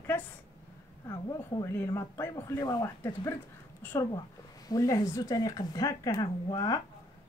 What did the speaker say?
كاس ها هو، وخو عليه الماء طيب وخليوها واحد تبرد وشربوها. ولا هزو تاني قد هكا، ها هو.